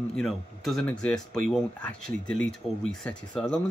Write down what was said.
you know, doesn't exist, but you won't actually delete or reset it. So as long as